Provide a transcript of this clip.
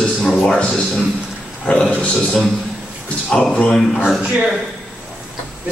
System, our water system, our electrical system. It's outgrowing our Chair.